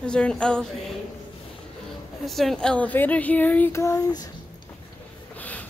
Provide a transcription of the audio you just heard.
Is there an elevator? Is there an elevator here, you guys?